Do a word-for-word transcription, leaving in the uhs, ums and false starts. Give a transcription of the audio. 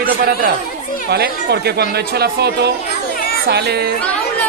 Para atrás, ¿vale? Porque cuando echo la foto sale.